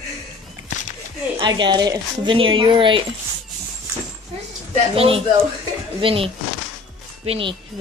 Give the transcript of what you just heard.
I got it. Vinny, are you alright? Vinny. That Pose though. Vinny. Vinny.